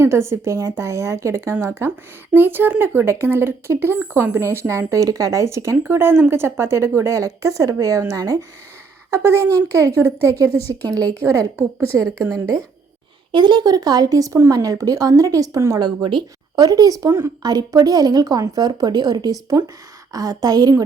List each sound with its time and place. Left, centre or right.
0.0 s a woman's voice: right
13.3 s a woman's voice: right
15.8 s speech: right
16.6 s a woman's voice: right
17.1 s speech: right
17.4 s a woman's voice: right